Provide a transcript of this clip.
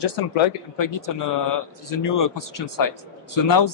Just unplug and plug it on the new construction site. So now